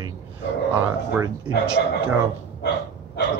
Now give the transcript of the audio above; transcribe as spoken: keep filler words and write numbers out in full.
Uh, we're in, in uh,